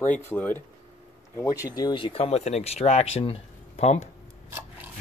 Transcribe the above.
Brake fluid. And what you do is you come with an extraction pump.